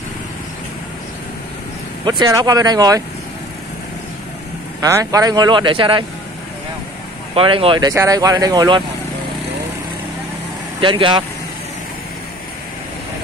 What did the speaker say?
Vứt xe đó qua bên đây ngồi. Đấy, qua đây ngồi luôn, để xe đây. Qua bên đây ngồi, để xe đây, qua bên đây ngồi luôn. Trên kìa.